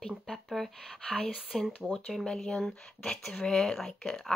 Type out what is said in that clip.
Pink pepper, hyacinth, watermelon, vetiver, like.